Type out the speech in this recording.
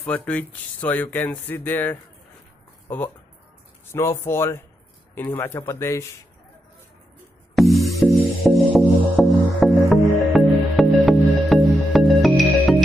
For Twitch, so you can see there snowfall in Himachal Pradesh.